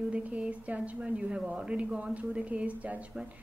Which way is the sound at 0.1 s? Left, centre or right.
Right.